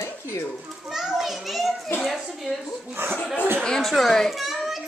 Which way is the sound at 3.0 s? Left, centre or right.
Right.